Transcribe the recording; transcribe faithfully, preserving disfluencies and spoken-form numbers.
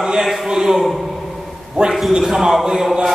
We ask for your breakthrough to come our way, oh God.